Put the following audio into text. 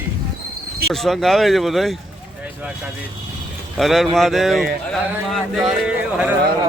સંઘ આવે છે બધા. હર હર મહાદેવ. હર હર.